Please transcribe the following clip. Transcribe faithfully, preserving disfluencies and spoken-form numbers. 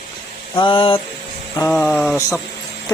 At ah, sa